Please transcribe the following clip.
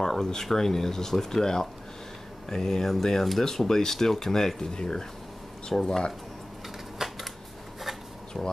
Part where the screen is lifted out, and then this will be still connected here, sort of like.